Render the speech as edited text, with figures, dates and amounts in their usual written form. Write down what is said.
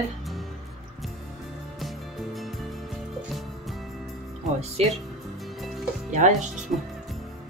Ovo je sir, jaja što smo.